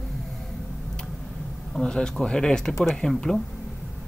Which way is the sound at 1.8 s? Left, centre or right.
Centre.